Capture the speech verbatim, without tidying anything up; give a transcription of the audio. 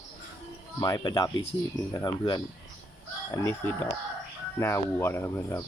ไม้ประดับอีกชนิดหนึ่งนะครับเพื่อน อันนี้คือดอก หน้าวัวนะครับเพื่อนครับ